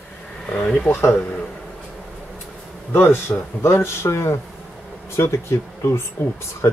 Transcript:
Неплохая. Дальше все-таки Two Scoops.